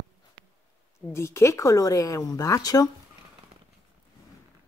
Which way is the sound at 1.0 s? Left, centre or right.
Left.